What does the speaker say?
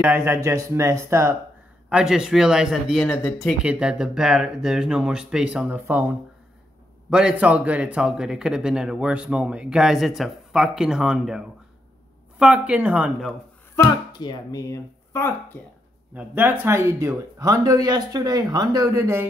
Guys, I just messed up. I just realized at the end of the ticket that there's no more space on the phone. But it's all good, it's all good. It could have been at a worse moment. Guys, it's a fucking hundo. Fucking hundo. Fuck yeah, man. Fuck yeah. Now that's how you do it. Hundo yesterday, hundo today.